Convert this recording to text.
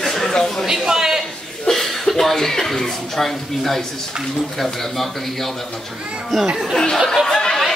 Be quiet. Quiet, please. I'm trying to be nice. This is you, Kevin. I'm not going to yell that much anymore.